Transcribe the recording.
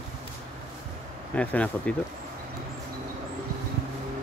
Voy a hacer una fotito.